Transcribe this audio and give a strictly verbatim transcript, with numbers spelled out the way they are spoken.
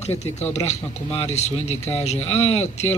Pokreti kao Brahma Kumaris u Indiji kaže, a tijelo.